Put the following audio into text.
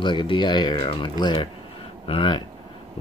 Like a DI error on the glare. Alright.